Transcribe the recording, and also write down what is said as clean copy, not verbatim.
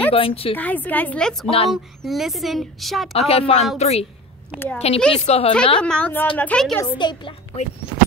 You going to? Guys, let's all listen. Shut our mouths. Okay, fine. 3. Yeah. Can you please go home now? Take your mouths. No, I'm not going home. Take your stapler. Wait.